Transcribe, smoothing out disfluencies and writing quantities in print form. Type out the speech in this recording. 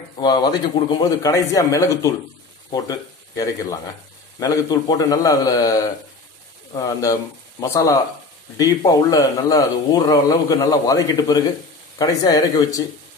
வதக்கி கொடுக்கும்போது கடைசியாக மிளகுத்தூள் போட்டு இறக்கிடலாங்க. மிளகுத்தூள் போட்டு நல்லா அதில் அந்த மசாலா டீப்பாக உள்ள நல்லா அது ஊறுற அளவுக்கு நல்லா வதக்கிட்டு பிறகு கடைசியாக இறக்கி வச்சு.